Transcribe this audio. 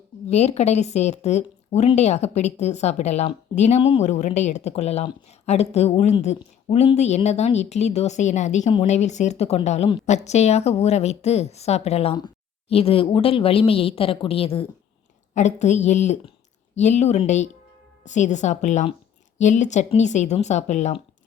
வேர்க்கடலை சேர்த்து உருண்டையாக பிடித்து சாப்பிடலாம். தினமும் ஒரு உருண்டை எடுத்துக்கொள்ளலாம். அடுத்து உளுந்து. உளுந்து என்னதான் இட்லி, தோசை என அதிகம் உணவில் சேர்த்து கொண்டாலும் பச்சையாக ஊற வைத்து சாப்பிடலாம். இது உடல் வலிமையை தரக்கூடியது. அடுத்து எள்ளு. எள்ளுருண்டை செய்து சாப்பிடலாம். எள்ளு சட்னி செய்தும் சாப்பிடலாம்.